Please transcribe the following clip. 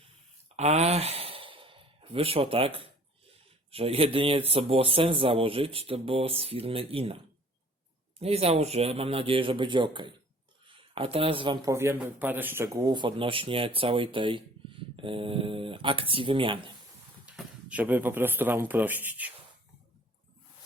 A wyszło tak, że jedynie co było sens założyć, to było z firmy INA. No i założyłem, mam nadzieję, że będzie ok. A teraz Wam powiem parę szczegółów odnośnie całej tej akcji wymiany, żeby po prostu Wam uprościć.